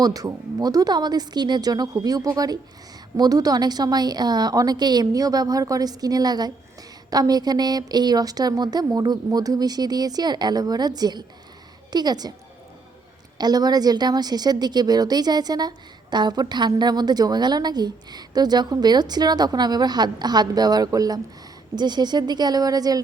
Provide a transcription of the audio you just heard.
মধু তো আমাদের স্কিনের জন্য খুবই উপকারী। মধু তো অনেক সময় অনেকে এমনিও ব্যবহার করে, স্কিনে লাগায়। তো আমি এখানে এই রসটার মধ্যে মধু মিশিয়ে দিয়েছি আর aloe vera gel, ঠিক আছে। অ্যালোভেরা জেলটা আমার শেষের দিকে বেরোতেই চাইছে না, তারপর ঠান্ডার মধ্যে জমে গেল নাকি, তো যখন বেরোচ্ছিলো না তখন আমি আবার হাত ব্যবহার করলাম, যে শেষের দিকে aloe vera gel.